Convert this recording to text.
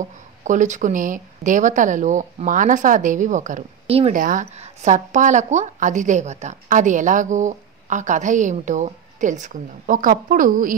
కొలుచుకునే దేవతలలో మానసాదేవి ఒకరు. ఈవిడ సర్పాలకు అధిదేవత. అది ఎలాగో ఆ కథ ఏమిటో తెలుసుకుందాం. ఒకప్పుడు.